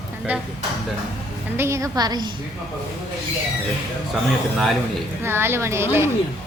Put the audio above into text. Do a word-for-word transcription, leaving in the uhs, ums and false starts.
എന്താ? എന്താണ്? എന്തെങ്കിലുമൊക്കെ പറയും. സമയത്ത് നാല് മണിയായി. നാല് മണിയായില്ലേ?